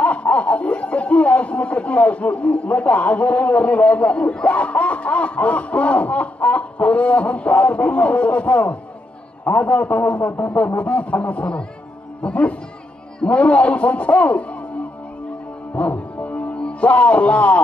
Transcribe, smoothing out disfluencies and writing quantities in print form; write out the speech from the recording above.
कति हाँस्नु कति हाँस्नु, म त हाँसेरै मर्ने भएछ। तेरो अहङ्कार बढिरहेको छ। आज तँलाई म दण्ड नदिई छाड्ने छैन, बुझिस्? मेरो आयु सुन्छौ? 4 लाख।